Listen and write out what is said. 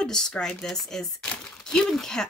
Describe this as Cuban